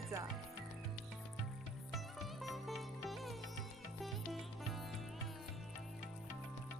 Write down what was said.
जा.